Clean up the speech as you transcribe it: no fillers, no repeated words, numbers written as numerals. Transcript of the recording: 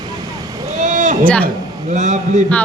যা। লাভলি।